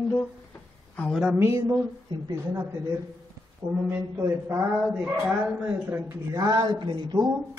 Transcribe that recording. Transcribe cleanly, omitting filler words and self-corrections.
Ahora mismo empiecen a tener un momento de paz, de calma, de tranquilidad, de plenitud.